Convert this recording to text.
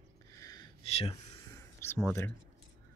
Все, смотрим.